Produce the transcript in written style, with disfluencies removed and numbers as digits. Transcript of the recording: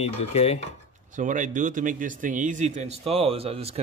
Okay, so what I do to make this thing easy to install is I just